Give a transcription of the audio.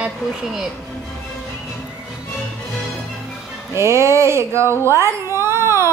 Not pushing it. There you go. One more.